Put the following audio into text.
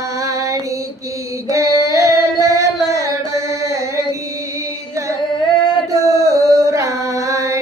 की गैल लड़गी, दुरानी।